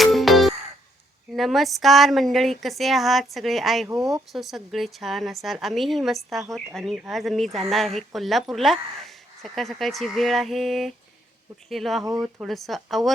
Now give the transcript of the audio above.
नमस्कार मंडळी, कसे आहात सगळे? I hope so सगळे छान असाल. आम्हीही मस्त आहोत आणि आज आम्ही जाणार आहे कोल्हापूरला. सकाळ सकाळची वेळ आहे, उठलेलो आहोत, थोडंसं.